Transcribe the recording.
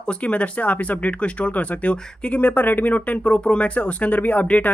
उसकी मदद से आप इस अपडेट को इंस्टॉल कर सकते हो। क्योंकि मेरे पास Redmi Note 10 Pro, Pro Max है, उसके अंदर भी अपडेट।